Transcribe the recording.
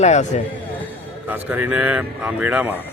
હશે. ખાસ કરીને આ મેળામાં.